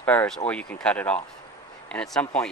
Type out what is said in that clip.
Spurs, or you can cut it off. And at some point